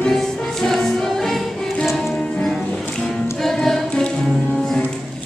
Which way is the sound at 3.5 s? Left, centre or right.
Centre.